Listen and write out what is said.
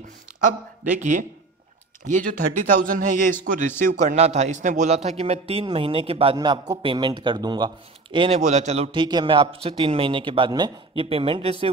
अब देखिए ये जो 30,000 है ये इसको रिसीव करना था। इसने बोला था कि मैं 3 महीने के बाद में आपको पेमेंट कर दूंगा। ए ने बोला चलो ठीक है, मैं आपसे 3 महीने के बाद में ये पेमेंट रिसीव।